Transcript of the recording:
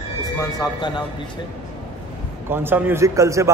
उस्मान साहब का नाम पीछे। कौन सा म्यूजिक कल से?